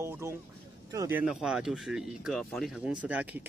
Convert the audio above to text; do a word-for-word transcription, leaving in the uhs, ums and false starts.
中。这边的话就是一个房地产公司，大家可以。